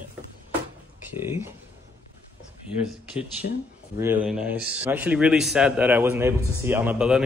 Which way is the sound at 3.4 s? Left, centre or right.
Left.